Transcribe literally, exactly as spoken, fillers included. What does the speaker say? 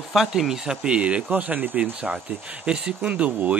Fatemi sapere cosa ne pensate e secondo voi.